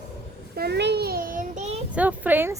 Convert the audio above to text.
Mummy, ఏంటి? So friends.